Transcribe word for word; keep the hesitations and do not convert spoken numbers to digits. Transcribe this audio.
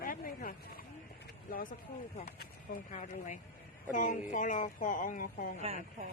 ป๊บนึงค่ะ รอสักครู่ค่ะคลองพารวยคลองคอรอคอองอคลองเหรอคะ ค่ะ